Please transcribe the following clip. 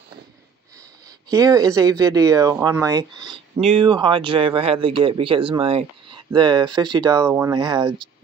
Here is a video on my new hard drive I had to get because the $50 one I had.